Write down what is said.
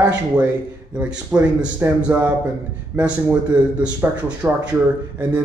Way, like splitting the stems up and messing with the spectral structure, and then